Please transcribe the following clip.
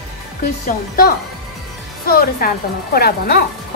クッションとソウルさんとのコラボの。